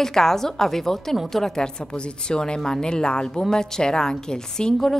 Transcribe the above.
Nel caso aveva ottenuto la terza posizione, ma nell'album c'era anche il singolo.